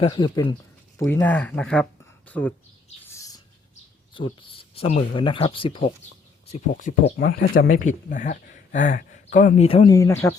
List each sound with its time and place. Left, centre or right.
0.0 s speech: left
0.9 s speech: centre
3.1 s bird: centre
4.1 s speech: left
7.2 s speech: left; by 10.3 s centre